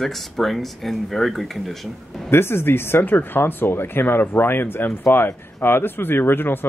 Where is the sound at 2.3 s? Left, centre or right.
Left.